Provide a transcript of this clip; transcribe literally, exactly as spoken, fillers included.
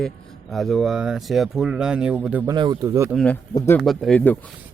આ જો આ છે ફૂલડા ને એવું બધું બનાવ્યું હતું. જો તમને બધું બતાવી દઉં.